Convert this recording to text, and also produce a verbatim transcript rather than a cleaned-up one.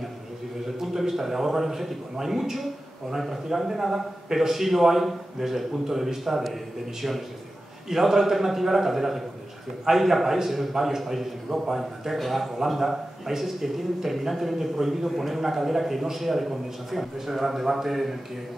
Es decir, desde el punto de vista de ahorro energético no hay mucho o no hay prácticamente nada, pero sí lo hay desde el punto de vista de, de emisiones de C O dos. Y la otra alternativa era calderas de condensación. Hay ya países, varios países en Europa, Inglaterra, Holanda, países que tienen terminantemente prohibido poner una caldera que no sea de condensación. Es el gran debate en el que